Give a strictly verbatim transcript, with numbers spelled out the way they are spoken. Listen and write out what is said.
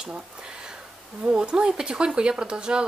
Вот. Ну и потихоньку я продолжала.